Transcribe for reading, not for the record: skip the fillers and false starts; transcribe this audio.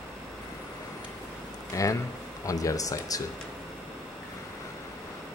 And on the other side too.